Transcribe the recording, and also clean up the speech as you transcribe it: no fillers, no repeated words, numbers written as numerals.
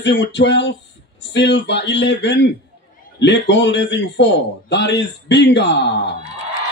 Ezingu-12, silver 11, le gold ezingu-4. That is Binga.